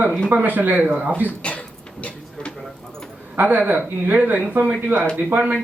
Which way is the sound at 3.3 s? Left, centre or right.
Right.